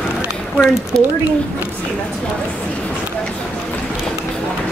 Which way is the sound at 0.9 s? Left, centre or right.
Centre.